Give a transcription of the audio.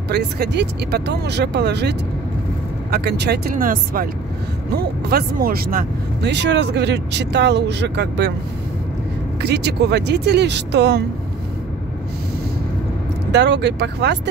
Происходить, и потом уже положить окончательный асфальт. Ну, возможно. Но еще раз говорю, читала уже как бы критику водителей, что дорогой похвастать.